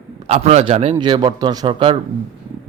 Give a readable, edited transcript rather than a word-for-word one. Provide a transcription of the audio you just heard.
আপনারা জানেন যে বর্তমান সরকার